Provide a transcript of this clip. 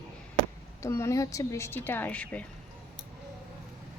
তো মনে হচ্ছে বৃষ্টিটা আসবে।